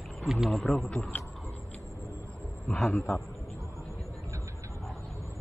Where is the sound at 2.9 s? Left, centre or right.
Left.